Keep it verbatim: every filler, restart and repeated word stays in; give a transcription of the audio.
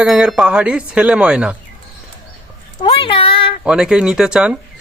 চিটাগাংয়ের পাহাড়ি ছেলে ময়না, অনেকেই নিতে চান।